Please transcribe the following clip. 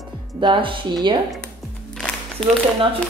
Da chia. Se você não tiver